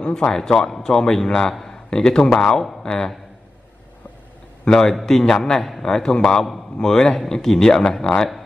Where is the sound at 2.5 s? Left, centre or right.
Centre.